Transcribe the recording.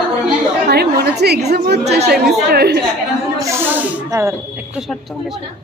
আরে মনে হচ্ছে এক্সাম হচ্ছে সেমিস্টার। দাঁড়া একটু শর্ট।